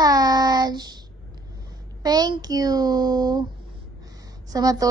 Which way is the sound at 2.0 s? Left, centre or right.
Centre.